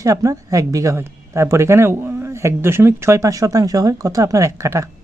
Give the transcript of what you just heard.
আপনার 1 বিঘা হয়। তারপর এখানে 1.65% হয় কত আপনার 1 কাঠা।